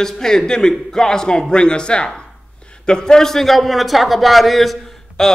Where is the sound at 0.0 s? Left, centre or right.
Centre.